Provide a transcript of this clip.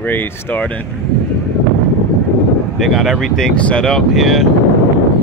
Raid starting. They got everything set up here.